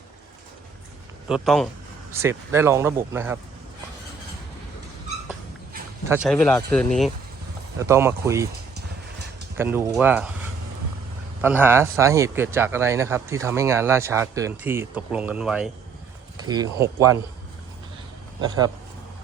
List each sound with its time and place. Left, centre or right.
1.3 s speech: centre
6.1 s speech: centre
8.7 s horse: right
9.6 s speech: centre
11.4 s speech: centre
18.3 s speech: centre